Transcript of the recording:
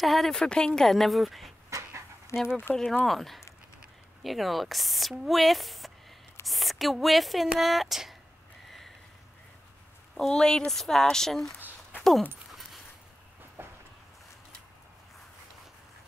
I had it for Pinka. Never put it on. You're gonna look swift, squiff in that. Latest fashion. Boom.